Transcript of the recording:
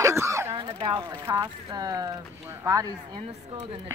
Concerned about the cost of bodies in the school than the